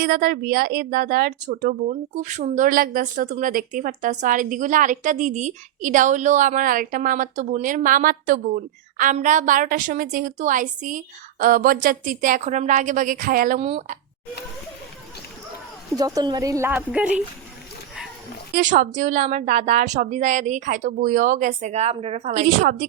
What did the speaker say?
দাদার বিয়া, এ দাদার ছোট বোন, খুব সুন্দর লাগতাছিল, তোমরা দেখতেই পারতাছো। আর এদিকে হলো আরেকটা দিদি, এটা হলো আমার আরেকটা মামাত্তো বোনের মামাত্তো বোন। আমরা 12টার সময় যেহেতু আইসি বরযাত্রীতে, এখন আমরা আগে বাগে খাইয়ালামু। যতন বাড়ি লাভ গাড়ি। সবজি হলো আমার দাদা, আর সবজি যায় দিয়ে খাইতো বইও গেছে গা, আমরা ফালাই সবজি।